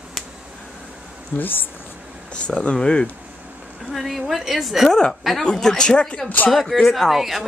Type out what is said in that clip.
Just set the mood. Honey, what is it? Greta, I don't want check like a bug or something. It out.